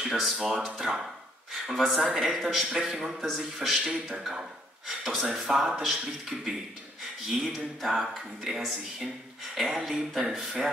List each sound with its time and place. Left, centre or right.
0.0 s a man's voice: centre
1.7 s a man's voice: centre
6.3 s speech: centre
7.2 s speech: centre